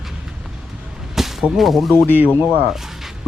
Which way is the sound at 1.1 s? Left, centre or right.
Centre.